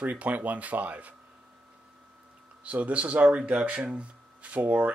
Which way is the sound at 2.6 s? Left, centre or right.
Right.